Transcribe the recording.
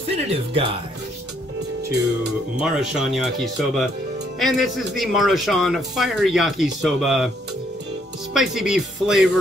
Definitive guide to Maruchan Yakisoba. And this is the Maruchan Fire Yakisoba Spicy Beef Flavor.